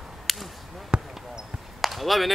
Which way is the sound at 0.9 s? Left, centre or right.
Right.